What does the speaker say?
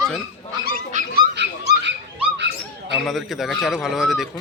আপনাদেরকে দেখাচ্ছি আরও ভালোভাবে দেখুন।